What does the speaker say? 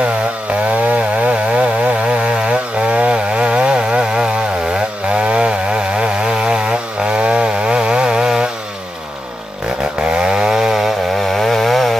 (no speech)